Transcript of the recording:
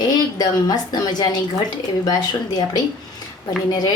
એકદમ મસ્ત મજાની ઘટ એવી બાસુંદી આપણી બનીને.